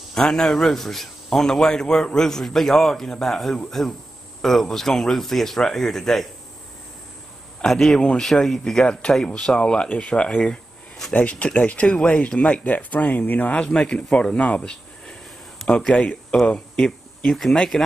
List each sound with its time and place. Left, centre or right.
0.1 s a man's voice: centre
7.6 s speech: centre
15.9 s speech: centre